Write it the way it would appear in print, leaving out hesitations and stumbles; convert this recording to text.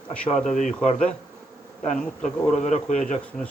Aşağıda ve yukarıda. Yani mutlaka oralara koyacaksınız.